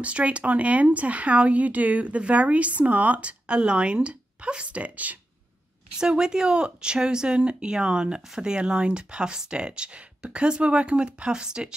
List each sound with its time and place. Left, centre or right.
0.0 s speech: right
5.9 s speech: centre